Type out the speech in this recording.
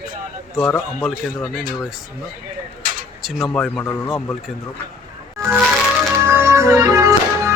ద్వారా అంబలి కేంద్రాన్ని నిర్వహిస్తున్న చిన్నంబావి మండలంలో అంబలి కేంద్రం.